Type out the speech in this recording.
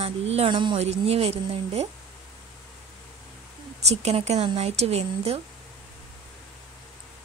നല്ലോണം മൊരിഞ്ഞ് വരുന്നുണ്ട്. ചിക്കനൊക്കെ നന്നായിട്ട് വെന്ത്.